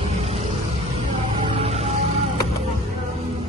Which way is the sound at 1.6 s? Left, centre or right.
Centre.